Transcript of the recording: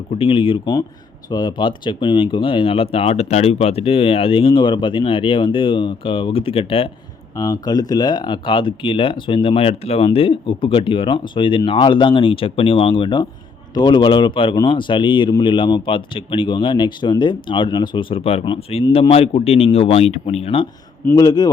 குட்டிங்களுக்கு இருக்கும். ஸோ அதை பார்த்து செக் பண்ணி வாங்கிக்கோங்க. அது நல்லா ஆட்டை தடவி பார்த்துட்டு அது எங்கெங்கே வர பார்த்தீங்கன்னா நிறைய வந்து வகுத்துக்கட்டை, கழுத்தில், காது கீழே, ஸோ இந்த மாதிரி இடத்துல வந்து உப்பு கட்டி வரும். ஸோ இது 4 தாங்க நீங்கள் செக் பண்ணி வாங்க வேண்டும். தோல் வளவளப்பாக இருக்கணும், சளி இருமல் இல்லாமல் பார்த்து செக் பண்ணிக்கோங்க. நெக்ஸ்ட் வந்து ஆடு நல்லா சுறுசுறுப்பாக இருக்கணும். ஸோ இந்த மாதிரி குட்டி நீங்கள் வாங்கிட்டு போனீங்கன்னா உங்களுக்கு.